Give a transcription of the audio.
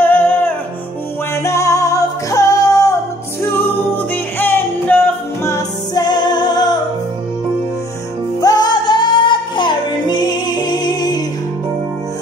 When I've come to the end of myself, Father, carry me.